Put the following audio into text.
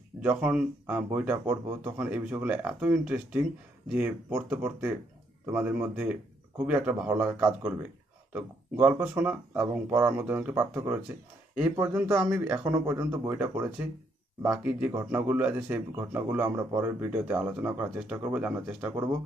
যখন বইটা পড়বো তখন এই বিষয়গুলো এত ইন্টারেস্টিং যে পড়তে পড়তে তোমাদের মধ্যে খুবই একটা ভালো লাগা কাজ করবে। তো গল্প শোনা এবং পড়ার মধ্যে অনেকটা পার্থক্য রয়েছে। এই পর্যন্ত আমি এখনও পর্যন্ত বইটা পড়েছি, বাকি যে ঘটনাগুলো আছে সেই ঘটনাগুলো আমরা পরের ভিডিওতে আলোচনা করার চেষ্টা করব, জানার চেষ্টা করব।